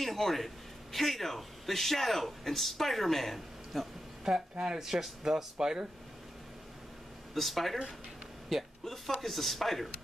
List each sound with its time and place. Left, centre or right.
0.0 s a man's voice: centre
4.2 s speech: right
7.3 s speech: centre
8.8 s speech: centre